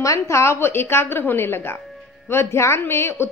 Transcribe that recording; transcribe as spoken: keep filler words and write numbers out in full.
मन था वो एकाग्र होने लगा। वह ध्यान में।